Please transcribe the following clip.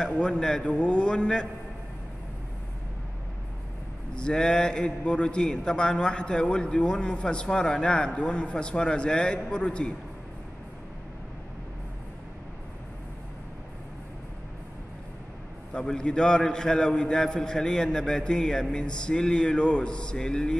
قلنا دهون زائد بروتين. طبعا واحد هيقول دهون مفسفرة، نعم دهون مفسفرة زائد بروتين. طب الجدار الخلوي ده في الخلية النباتية من سليولوز.